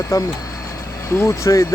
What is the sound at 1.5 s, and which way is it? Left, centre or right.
Speech, left.